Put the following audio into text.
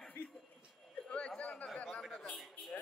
ওই চ্যানেলটা দেন, নামটা দেন।